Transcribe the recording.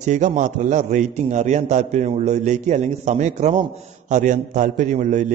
ചെയ്യുക. മാത്രമല്ല റേറ്റിംഗ് അറിയാൻ താല്പര്യമുള്ളവരിലേക്ക് അല്ലെങ്കിൽ സമയക്രമം അറിയാൻ താല്പര്യമുള്ളവരിലേക്ക്.